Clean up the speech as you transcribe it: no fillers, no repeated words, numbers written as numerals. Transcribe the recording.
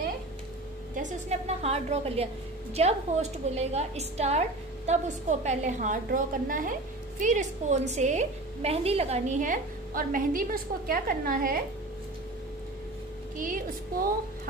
जैसे उसने अपना हाथ ड्रॉ कर लिया, जब होस्ट बोलेगा स्टार्ट, तब उसको पहले हाथ ड्रॉ करना है, फिर स्पून से मेहंदी लगानी है। और मेहंदी में उसको क्या करना है कि उसको।